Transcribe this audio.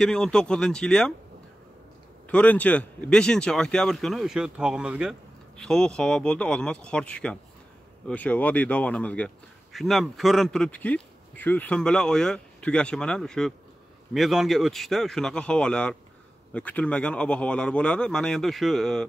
2019-yili ham 4-5 oktyabr kuni o'sha tog'imizga sovuq havo bo'ldi, ozmoz qor tushgan o'sha vodiy dovonimizga. Shundan ko'rinib turibdiki, shu sumbula oyi tugashi bilan shu mezonga o'tishda shunaqa havolar, kutilmagan ob-havolar bo'ladi. Mana endi shu.